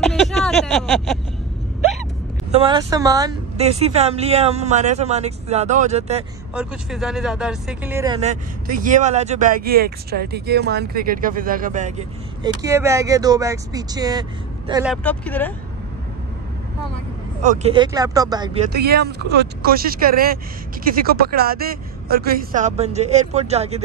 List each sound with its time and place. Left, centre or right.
0.0 s a sound: centre
2.5 s speech: centre
6.5 s speech: centre
15.0 s speech: centre
17.4 s speech: centre
18.7 s speech: right